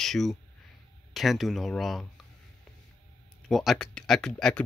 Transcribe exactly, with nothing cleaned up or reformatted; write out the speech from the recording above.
Shoe can't do no wrong. Well, I could, I could, I could.